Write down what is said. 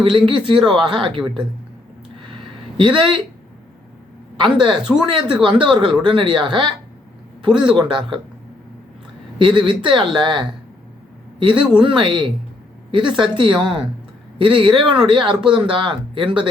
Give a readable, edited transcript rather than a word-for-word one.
விழுங்கி ஜீரோவாக ஆக்கிவிட்டது. இதை அந்த சூனியத்துக்கு வந்தவர்கள் உடனடியாக புரிந்து கொண்டார்கள். இது வித்தை அல்ல, இது உண்மை, இது சத்தியம், இது இறைவனுடைய அற்புதம்தான் என்பதை.